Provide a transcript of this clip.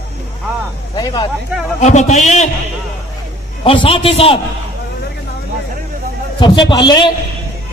हाँ, सही बात है। अब बताइए, और साथ ही साथ सबसे पहले।